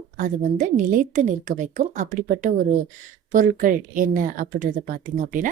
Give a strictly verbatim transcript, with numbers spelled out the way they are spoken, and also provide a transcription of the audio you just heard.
அது வந்து நிலைத்து நிற்க வைக்கும். அப்படிப்பட்ட ஒரு பொருட்கள் என்ன அப்படின்றத பார்த்தீங்க அப்படின்னா.